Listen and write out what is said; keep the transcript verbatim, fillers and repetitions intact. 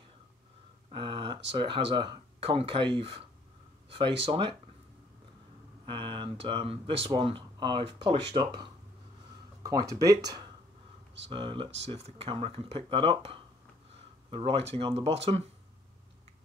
Uh, so it has a concave face on it, and um, this one I've polished up quite a bit. So let's see if the camera can pick that up. The writing on the bottom.